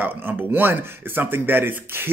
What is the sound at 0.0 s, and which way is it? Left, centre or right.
Speech, right.